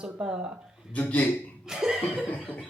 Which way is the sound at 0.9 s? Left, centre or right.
Left.